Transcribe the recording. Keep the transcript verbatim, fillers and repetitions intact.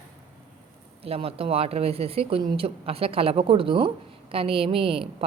ఇలా మొత్తం వాటర్ వేసేసి కొంచెం అసలు కలపకూడదు, కానీ ఏమీ.